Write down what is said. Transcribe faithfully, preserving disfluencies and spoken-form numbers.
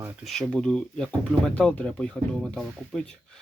То ще буду, як куплю метал, треба поїхати новий метал купити.